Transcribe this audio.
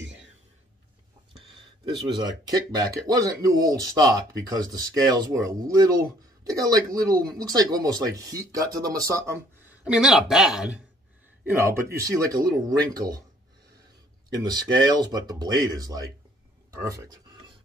This was a kickback. It wasn't new old stock because the scales were a little, they got like little, looks like almost like heat got to them or something. I mean, they're not bad, you know, but you see like a little wrinkle in the scales, but the blade is like perfect.